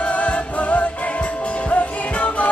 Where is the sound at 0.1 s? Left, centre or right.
Left.